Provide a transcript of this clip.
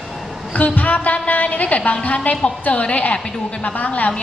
คือภาพด้านหน้านี่ถ้าเกิดบางท่านได้พบเจอได้แอบไปดูกันมาบ้างแล้ว